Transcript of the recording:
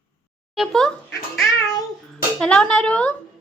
చెప్పు, ఎలా ఉన్నారు?